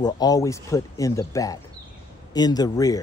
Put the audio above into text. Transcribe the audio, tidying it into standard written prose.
Were always put in the back, in the rear.